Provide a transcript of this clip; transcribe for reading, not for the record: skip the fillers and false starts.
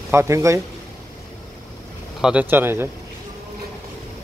다 된 거예요? 다 됐잖아, 이제.